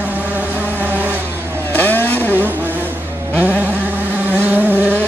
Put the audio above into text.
(no speech)